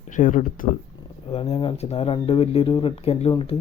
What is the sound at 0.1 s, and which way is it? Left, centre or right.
Speech, left.